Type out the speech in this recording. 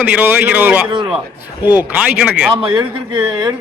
20 ரூபாய்க்கு 20 ரூபா. 20 ரூபா. ஓ, காய் கணக்கு. ஆமா, எடுக்கிறதுக்கு.